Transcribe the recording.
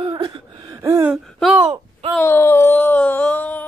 Oh.